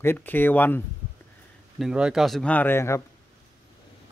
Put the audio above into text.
HK1 195 แรงครับ